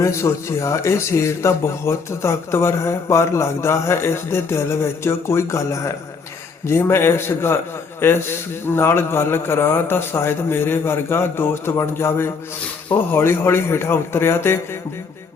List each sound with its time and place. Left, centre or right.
0.0 s speech: left